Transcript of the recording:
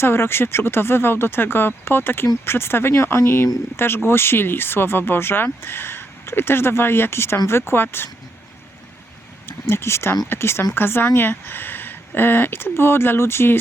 Cały rok się przygotowywał do tego. Po takim przedstawieniu oni też głosili Słowo Boże, czyli też dawali jakiś tam wykład, jakieś tam kazanie. I to było dla ludzi.